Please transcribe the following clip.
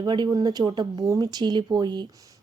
నిలబడి ఉన్న చోట భూమి చీలిపోయి.